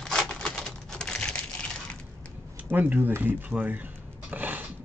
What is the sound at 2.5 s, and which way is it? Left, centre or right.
Speech, right.